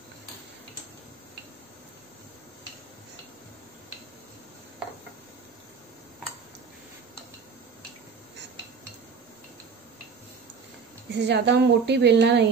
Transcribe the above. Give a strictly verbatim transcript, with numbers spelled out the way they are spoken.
इसे ज़्यादा मोटी बेलना नहीं।